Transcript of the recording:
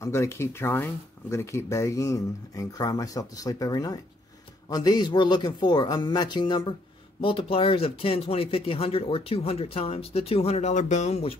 I'm going to keep trying. I'm going to keep begging and cry myself to sleep every night. On these, we're looking for a matching number. Multipliers of 10, 20, 50, 100, or 200 times. The $200 boom, which